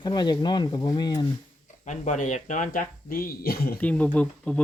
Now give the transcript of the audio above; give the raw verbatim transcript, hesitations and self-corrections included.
คันว่าอยากนอนก็บ่แม่น มันบ่ได้อยากนอนจักดี ติงบึบๆ